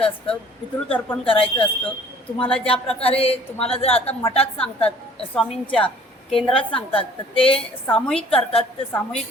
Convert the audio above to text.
असतं, पितृतर्पण करायचं असतं. तुम्हाला ज्या प्रकारे तुम्हाला जर आता मठात सांगतात, स्वामींच्या केंद्रात सांगतात, तर ते सामूहिक करतात, ते सामूहिक.